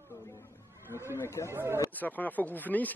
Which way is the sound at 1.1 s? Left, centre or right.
Left.